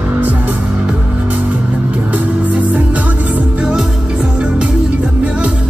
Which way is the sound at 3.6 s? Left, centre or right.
Centre.